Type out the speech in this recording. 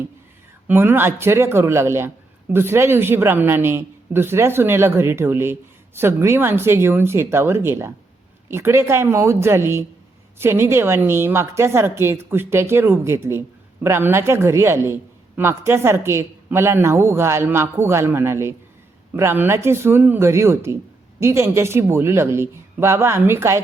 म्हणून आश्चर्य करू लागल्या. दुसऱ्या दिवशी ब्राह्मणाने दुसऱ्या सुनेला घरी ठेवले. सगळी माणसे घेऊन शेतावर गेला. इकडे काय मौज झाली. शनिदेवांनी मागच्यासारखेच कुष्ठ्याचे रूप घेतले. ब्राह्मणाच्या घरी आले. मागच्यासारखेच मला न्हाऊ घाल, माखू घाल म्हणाले. ब्राह्मणाची सून घरी होती. ती त्यांच्याशी बोलू लागली, बाबा, आम्ही काय